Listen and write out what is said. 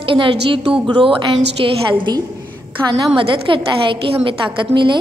Energy to grow and stay healthy. खाना मदद करता है कि हमें ताकत मिले।